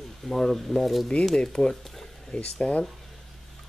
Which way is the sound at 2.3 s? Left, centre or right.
Left.